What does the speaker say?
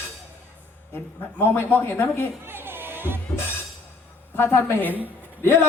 เห็นไหมมองเห็นไหมเมื่อกี้ ถ้าท่านไม่เห็น เดี๋ยวเรา